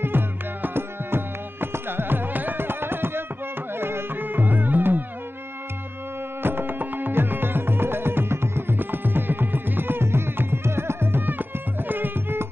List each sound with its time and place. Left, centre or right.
0.0 s music: right
6.4 s music: right